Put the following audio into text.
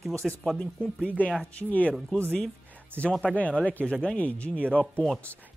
Que vocês podem cumprir e ganhar dinheiro. Inclusive, vocês já vão estar ganhando. Olha aqui, eu já ganhei dinheiro, ó, pontos.